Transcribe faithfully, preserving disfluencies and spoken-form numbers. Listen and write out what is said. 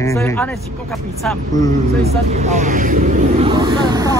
所以按呢是阁较悲惨，所以杀人到。杀人到。